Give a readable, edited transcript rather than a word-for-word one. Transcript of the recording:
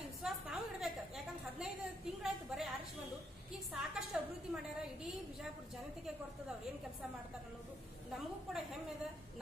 ವಿಶ್ವಾಸ ನಾವು ಇಡ್ಬೇಕು. ಯಾಕಂದ್ರೆ 15 ತಿಂಗಳಾಯ್ತು ಬರೀ ಆರಿಸಿ ಬಂದು, ಈಗ ಸಾಕಷ್ಟು ಅಭಿವೃದ್ಧಿ ಮಾಡ್ಯಾರ. ಇಡೀ ಬಿಜಾಪುರ ಜನತೆಗೆ ಗೊತ್ತದ ಅವ್ರು ಏನ್ ಕೆಲಸ ಮಾಡ್ತಾರ ಅನ್ನೋದು. ನಮಗೂ ಕೂಡ ಹೆಮ್ಮೆ ಅದ.